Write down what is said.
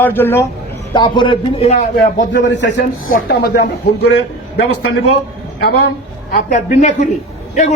জন্য। তারপরে ভদ্রবাড়ি চাইছেন, স্পটটা আমাদের আমরা ফোন করে ব্যবস্থা নেব এবং আপনার বিন্যাকুড়ি এগুলো।